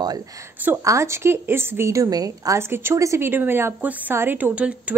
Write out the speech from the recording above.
सो आज के इस वीडियो में, आज के छोटे से वीडियो में मैंने आपको सारे टोटल